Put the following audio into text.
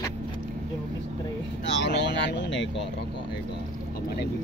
Ono nganune kok rokoke kok. Apane?